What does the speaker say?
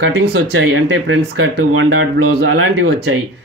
Cuttings వచ్చాయి. అంటే French cut, one dot blouse అలాంటివి వచ్చాయి.